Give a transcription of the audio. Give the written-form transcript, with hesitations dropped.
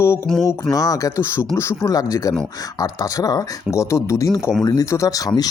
চোখ মুখ নাক এত শুকনো শুকনো লাগছে কেন? আর তাছাড়া গত দুদিন কমলিনী তো তার স্বামীর।